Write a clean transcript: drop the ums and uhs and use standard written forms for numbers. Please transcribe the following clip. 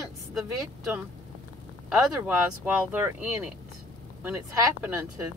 The victim otherwise while they're in it, when it's happening to